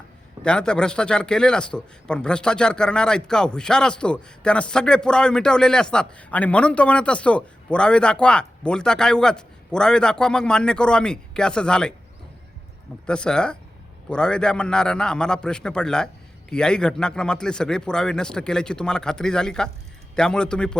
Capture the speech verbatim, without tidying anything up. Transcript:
त्यानं तर भ्रष्टाचार केलेला असतो, पण भ्रष्टाचार करणारा इतका हुशार असतो, त्यानं सगळे पुरावे मिटवलेले असतात आणि म्हणून तो म्हणत असतो, पुरावे दाखवा, बोलता काय उगाच, पुरावे दाखवा, मग मान्य करू आम्ही की असं झालंय. मग तसं पुरावे द्या म्हणणाऱ्यांना आम्हाला प्रश्न पडला आहे की याही घटनाक्रमातले सगळे पुरावे नष्ट केल्याची तुम्हाला खात्री झाली का? त्यामुळे तुम्ही.